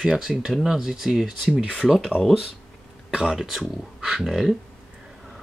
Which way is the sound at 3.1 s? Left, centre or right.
Centre.